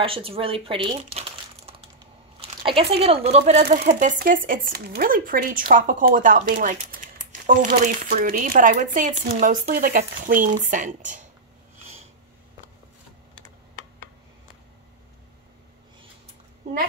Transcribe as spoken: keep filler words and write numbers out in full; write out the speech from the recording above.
It's really pretty. I guess I get a little bit of the hibiscus. It's really pretty tropical without being like overly fruity, but I would say it's mostly like a clean scent. Next.